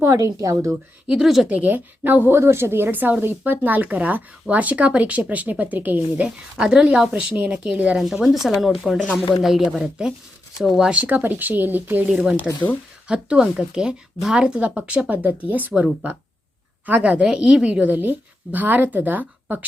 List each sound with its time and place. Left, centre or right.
0.1 s a woman's voice: right
1.1 s speech: centre
1.5 s a woman's voice: right
6.2 s speech: centre
7.9 s speech: centre
10.9 s speech: right
12.0 s a woman's voice: centre
16.8 s a woman's voice: right
17.9 s a woman's voice: right